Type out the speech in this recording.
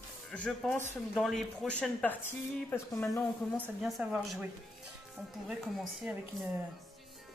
Je pense dans les prochaines parties, parce que maintenant on commence à bien savoir jouer. On pourrait commencer avec une.